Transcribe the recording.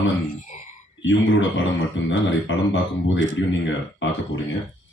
இவங்களோட படம் மட்டும்தான். நிறைய படம் பார்க்கும்போது எப்படியும் நீங்க பார்க்க போறீங்க.